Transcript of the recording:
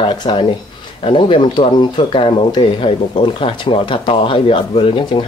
ខ្សែនេះអាហ្នឹងវាមិនទាន់ធ្វើការហ្មងទេហើយបងប្អូនខ្លះឆ្ងល់ថាតហើយវាអត់វិលអញ្ចឹង។